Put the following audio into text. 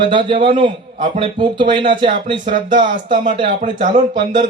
બધા જવાનું. આપણે પુખ્ત વયના છે, આપણી શ્રદ્ધા આસ્થા માટે આપણે ચાલો ને 15.